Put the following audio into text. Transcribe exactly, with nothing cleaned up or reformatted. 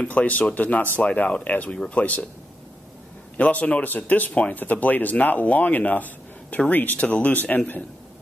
In place so it does not slide out as we replace it. You'll also notice at this point that the blade is not long enough to reach to the loose end pin.